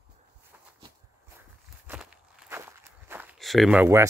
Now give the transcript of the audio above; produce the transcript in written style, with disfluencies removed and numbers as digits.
Show you my west